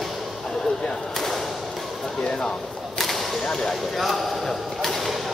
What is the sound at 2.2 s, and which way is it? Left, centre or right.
Speech, left.